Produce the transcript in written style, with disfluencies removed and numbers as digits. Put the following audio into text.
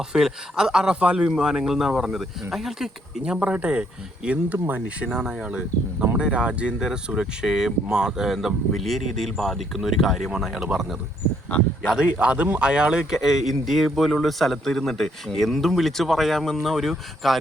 Rafale, അത് Rafale വിമാനങ്ങൾ എന്നാണ് പറഞ്ഞത്. അയാൾക്ക്, ഞാൻ പറയട്ടെ, എന്ത് മനുഷ്യനാണ് അയാള്. നമ്മുടെ രാജ്യാന്തര സുരക്ഷയെ എന്താ വലിയ രീതിയിൽ ബാധിക്കുന്ന ഒരു കാര്യമാണ് അയാൾ പറഞ്ഞത്. അതും അയാള് ഇന്ത്യയെ പോലുള്ള സ്ഥലത്ത് ഇരുന്നിട്ട് എന്തും വിളിച്ചു പറയാമെന്ന ഒരു കാര്യം.